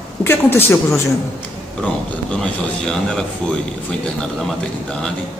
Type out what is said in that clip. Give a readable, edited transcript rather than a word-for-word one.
O que aconteceu com a Josiana? Pronto, a dona Josiana ela foi internada na maternidade.